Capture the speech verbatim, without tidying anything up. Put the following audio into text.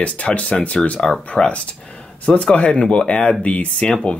Touch sensors are pressed. So let's go ahead and we'll add the sample.